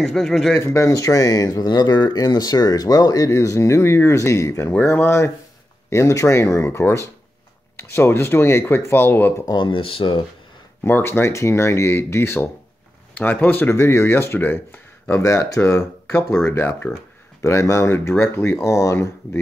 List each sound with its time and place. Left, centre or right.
0.0 s speech: centre
0.6 s speech: left
9.6 s speech: left
10.8 s speech: left